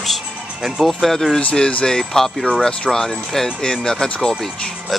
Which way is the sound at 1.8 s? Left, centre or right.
Centre.